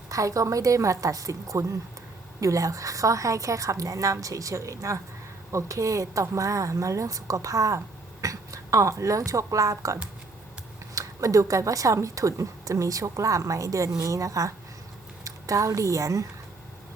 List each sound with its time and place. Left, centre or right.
0.1 s a woman's voice: right